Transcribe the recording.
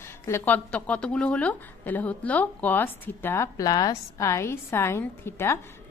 তাহলে কতগুলো হলো? তাহলে হলো cos theta plus I sine theta।